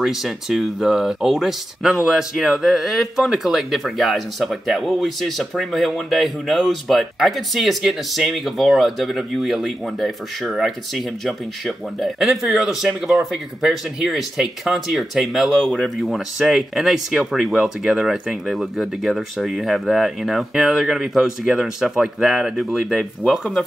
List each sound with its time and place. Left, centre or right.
0.0 s speech: centre